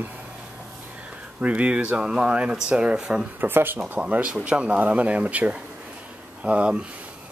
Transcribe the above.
Reviews online, etc., from professional plumbers, which I'm not, I'm an amateur.